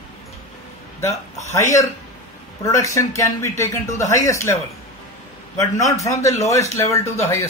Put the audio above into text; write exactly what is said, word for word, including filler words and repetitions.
The higher production can be taken to the highest level, but not from the lowest level to the highest.